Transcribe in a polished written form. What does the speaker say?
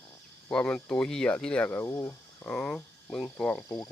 ว่ามันตัวเหี้ยที่แรกอะ โอ้ เอา เบิ่งท้องตัว